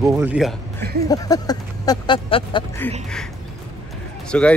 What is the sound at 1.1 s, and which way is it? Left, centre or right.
Speech, centre.